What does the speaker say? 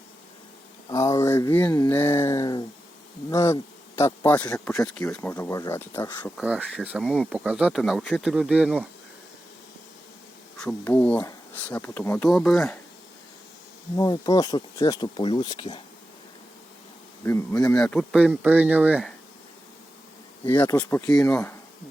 Але він не, ну, так пасічник початківець можна вважати. Так що краще самому показати, навчити людину, щоб було все потім добре. Ну і просто чисто по-людськи. Вони мене тут прийняли, і я тут спокійно.